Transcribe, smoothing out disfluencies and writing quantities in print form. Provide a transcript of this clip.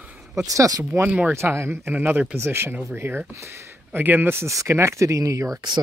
Let's test one more time in another position over here. Again, this is Schenectady, New York, so